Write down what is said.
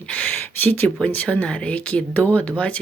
Всі ті пенсіонери, які до 20